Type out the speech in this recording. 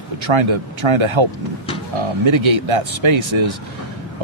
Trying to help mitigate that space is,